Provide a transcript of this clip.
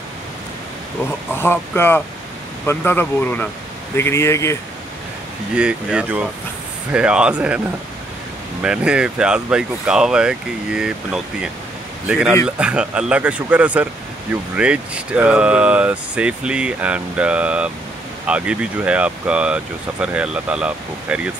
तो आपका बनता था बोर होना, लेकिन ये है कि ये जो फयाज है ना, मैंने फयाज भाई को कहा हुआ है कि ये पनौती हैं, लेकिन अल्लाह का शुक्र है sir, you reached safely and आगे भी जो है आपका जो सफ़र है, अल्लाह ताला आपको खैरियत।